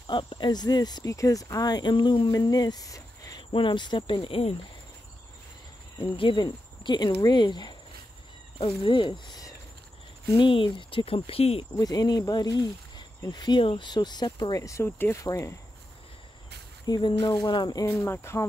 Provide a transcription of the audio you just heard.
Up as this, because I am luminous when I'm stepping in and getting rid of this need to compete with anybody and feel so separate, so different. Even though when I'm in my